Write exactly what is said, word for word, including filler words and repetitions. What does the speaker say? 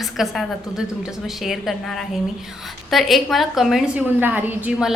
कसा जातो ते तुमच्यासोबत शेअर करणार आहे मी. तर एक मला कमेंट्स येऊन राहिली जी मला.